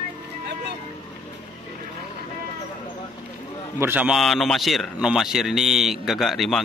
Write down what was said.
Bersama Nomasir. Nomasir ini gagak rimang.